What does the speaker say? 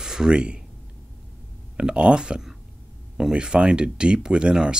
Free. And often, when we find it deep within our